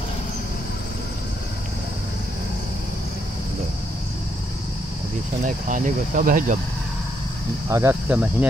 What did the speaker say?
अभी समय खाने को तब है जब अगस्त के महीने।